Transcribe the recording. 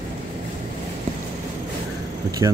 Aqui à